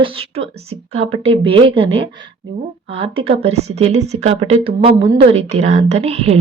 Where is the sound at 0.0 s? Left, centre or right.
Right.